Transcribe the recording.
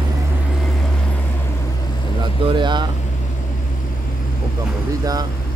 El Dorea, Boca Molina.